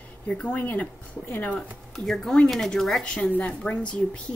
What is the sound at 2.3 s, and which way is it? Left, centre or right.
A woman's voice, centre.